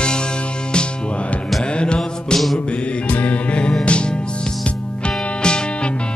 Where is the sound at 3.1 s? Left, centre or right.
Left.